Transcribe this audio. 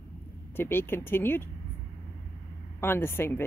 To be continued on the same video.